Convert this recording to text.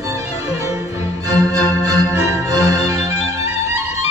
(no speech)